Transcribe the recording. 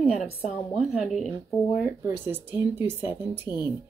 Out of Psalm 104, verses 10 through 17.